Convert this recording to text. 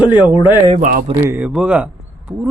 एवढं आहे, बापरे, हे बघा. पूर्ण.